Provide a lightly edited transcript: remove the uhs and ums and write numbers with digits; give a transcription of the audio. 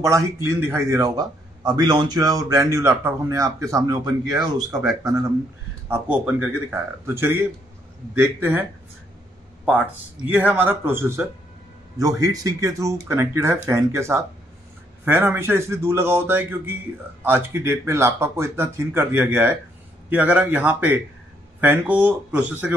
बड़ा ही क्लीन दिखाई दे रहा होगा। अभी लॉन्च हुआ है और brand new laptop हमने आपके सामने ओपन किया है और उसका बैक पैनल हम आपको ओपन करके दिखाया है। तो चलिए देखते हैं पार्ट्स। ये है हमारा प्रोसेसर जो हीट सिंक के थ्रू कनेक्टेड है फैन के साथ। फैन हमेशा इसलिए दूर लगा होता है क्योंकि आज की डेट में लैपटॉप को इतना थिन कर दिया गया है कि अगर यहाँ पे फैन को प्रोसेसर के